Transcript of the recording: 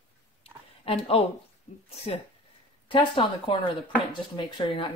And oh, test on the corner of the print just to make sure you're not